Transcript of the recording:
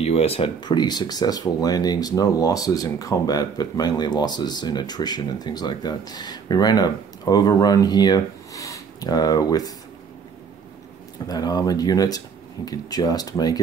US had pretty successful landings, no losses in combat, but mainly losses in attrition and things like that. We ran a overrun here with that armored unit. You could just make